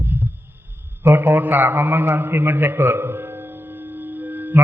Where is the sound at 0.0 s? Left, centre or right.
Right.